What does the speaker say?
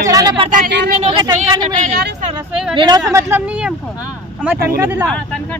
चलाना पड़ता है, 3 महीने हो गए तनख्वाह नहीं मिल रही। लेना से मतलब नहीं है हमको, हमारी तनख्वाह दिलाओ।